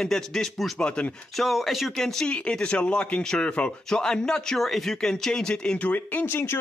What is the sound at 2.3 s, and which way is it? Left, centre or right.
Speech, centre.